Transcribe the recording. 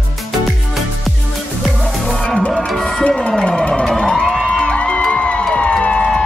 Score.